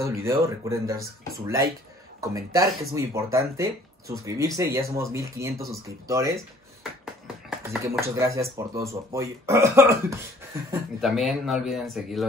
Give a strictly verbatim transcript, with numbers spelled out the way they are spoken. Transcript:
El video, recuerden dar su like, comentar, que es muy importante, suscribirse, ya somos mil quinientos suscriptores. Así que muchas gracias por todo su apoyo. Y también no olviden seguirlo.